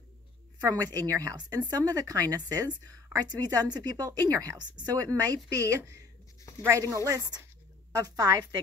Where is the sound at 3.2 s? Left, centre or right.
Right.